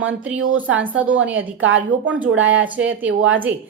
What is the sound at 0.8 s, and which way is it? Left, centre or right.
A woman's voice, centre.